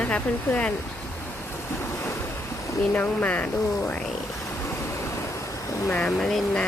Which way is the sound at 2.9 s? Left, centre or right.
Left.